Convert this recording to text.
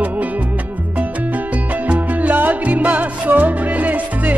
Lágrimas sobre el